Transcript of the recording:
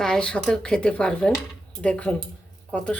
চায়ের সাথেও খেতে পারবেন। দেখুন কত।